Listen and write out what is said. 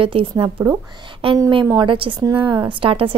తీసినప్పుడు. అండ్ మేము ఆర్డర్ చేసిన స్టార్టర్స్.